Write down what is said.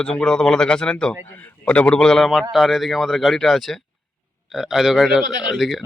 Zoom করে অত ভালো দেখাচ্ছে না তো, ওটা ফুটবল খেলার মাঠটা। আর এদিকে আমাদের গাড়িটা আছে, গাড়িটা এদিকে।